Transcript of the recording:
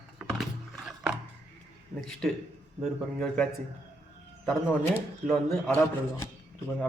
Next இந்த ஒரு பாருங்க, இங்கே ஒரு பேட்ச்சு திறந்த உடனே உள்ளே வந்து அடாப்டர் இருக்கும். இது பாருங்க.